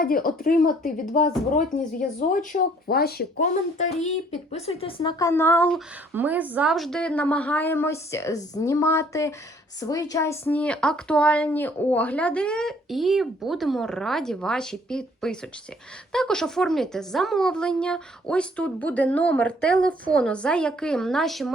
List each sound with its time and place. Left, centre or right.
0.0 s a woman's voice: left; by 21.5 s centre